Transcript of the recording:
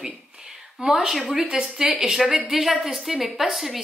Moi, j'ai voulu tester, et je l'avais déjà testé, mais pas celui-ci.